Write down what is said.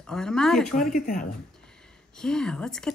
Automatically. Yeah, try to get that one. Yeah, let's get